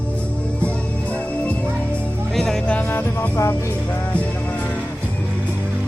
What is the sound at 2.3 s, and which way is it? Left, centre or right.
Music, centre.